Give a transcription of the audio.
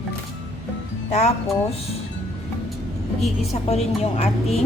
Tapos, gigisa ko rin yung ating